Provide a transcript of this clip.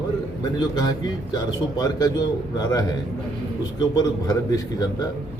और मैंने जो कहा कि 400 पार का जो नारा है, उसके ऊपर भारत देश की जनता।